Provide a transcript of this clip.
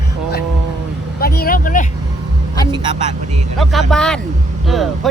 โอ้ย บัดนี้เราก็เลย อัน สิกลับบ้านพอดี เรากลับบ้าน เออ พอ